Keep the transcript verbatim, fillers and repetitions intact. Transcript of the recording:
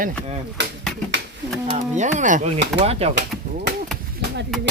เออ อ่ายังน่ะ เบิ่งนี่กว่าเจ้าก็ โอ้